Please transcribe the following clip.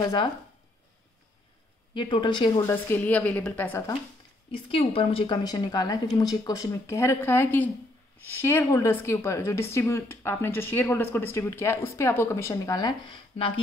ये total share holders के लिए अवेलेबल पैसा था। इसके ऊपर मुझे कमीशन निकालना है, क्योंकि मुझे क्वेश्चन में कह रखा है कि शेयर होल्डर्स के ऊपर जो डिस्ट्रीब्यूट आपने जो शेयर होल्डर्स को डिस्ट्रीब्यूट किया है उस पर आपको कमीशन निकालना है, ना कि।